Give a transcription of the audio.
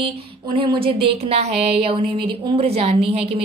उन्हें मुझे देखना है या उन्हें मेरी उम्र जाननी है कि।